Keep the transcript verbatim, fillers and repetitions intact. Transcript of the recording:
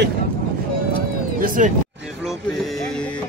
Mesye. Devlope.